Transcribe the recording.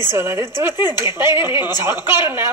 होला त्यो भेट्टाइदिएदेखि झक्कर।